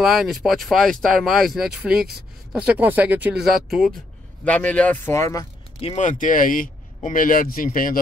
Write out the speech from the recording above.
Online, Spotify, Star Mais, Netflix. Então você consegue utilizar tudo da melhor forma e manter aí o melhor desempenho da